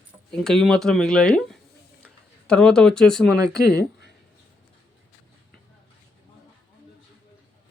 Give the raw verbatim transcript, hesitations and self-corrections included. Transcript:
ఇంకా ఇవి మాత్రం మిగిలాయి. తర్వాత వచ్చేసి మనకి.